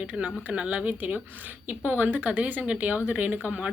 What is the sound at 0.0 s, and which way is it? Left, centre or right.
A woman's voice, right.